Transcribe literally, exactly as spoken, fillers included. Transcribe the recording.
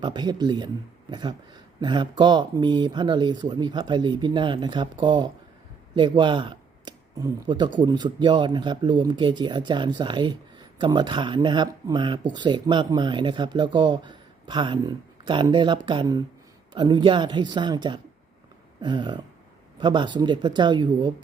ประเภทเหรียญนะครับนะครับ ก็มีพระนเรศวรมีพระไพรีพินาศนะครับ ก็ เรียกว่า พุทธคุณสุดยอดนะครับ รวมเกจิอาจารย์สายกรรมฐานนะครับ มาปลุกเสกมากมายนะครับ แล้วก็ผ่านการได้รับการ อนุญาตให้สร้างจาก พระบาทสมเด็จพระเจ้าอยู่หัว